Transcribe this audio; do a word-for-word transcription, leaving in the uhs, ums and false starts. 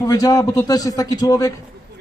Powiedziała, bo to też jest taki człowiek.